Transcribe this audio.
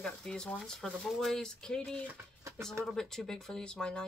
I got these ones for the boys. Katie is a little bit too big for these. My